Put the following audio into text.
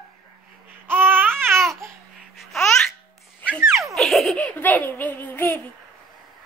Baby, baby, baby.